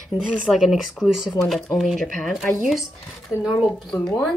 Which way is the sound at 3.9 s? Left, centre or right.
Centre.